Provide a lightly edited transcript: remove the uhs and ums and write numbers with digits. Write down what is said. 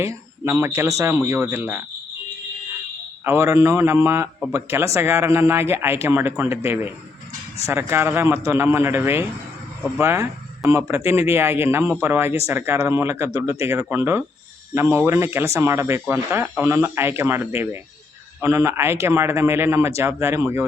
ನಮ್ಮ ಕೆಲಸ ಮುಗಿಯುವುದಿಲ್ಲ. ಅವರನ್ನು ನಮ್ಮ ಒಬ್ಬ ಕೆಲಸಗಾರನನ್ನಾಗಿ ಆಯ್ಕೆ ಮಾಡಿಕೊಂಡಿದ್ದೇವೆ. ಸರ್ಕಾರದ ಮತ್ತು ನಮ್ಮ ನಡುವೆ ಒಬ್ಬ ನಮ್ಮ ಪ್ರತಿನಿಧಿಯಾಗಿ ನಮ್ಮ ಪರವಾಗಿ ಸರ್ಕಾರದ ಮೂಲಕ ದುಡ್ಡು ತೆಗೆದುಕೊಂಡು ನಮ್ಮ ಊರಿನ ಕೆಲಸ ಮಾಡಬೇಕು ಅಂತ ಅವನನ್ನು ಆಯ್ಕೆ ಮಾಡಿದ್ದೇವೆ. ಅವನನ್ನು ಆಯ್ಕೆ ಮಾಡಿದ ಮೇಲೆ ನಮ್ಮ ಜವಾಬ್ದಾರಿ ಮುಗಿಯುವುದಿಲ್ಲ.